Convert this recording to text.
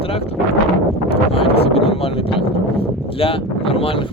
Трактор, маєте собі нормальний трактор для нормальних.